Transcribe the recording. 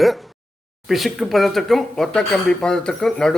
பிசுக்கு பதத்துக்கும் ஒத்த கம்பி பதத்துக்கும் நடு.